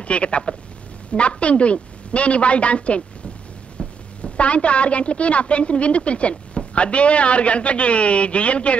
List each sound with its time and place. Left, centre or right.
0.0 s a woman's voice: left
4.2 s a woman's voice: left